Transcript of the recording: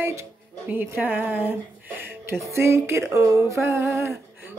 Need time to think it over.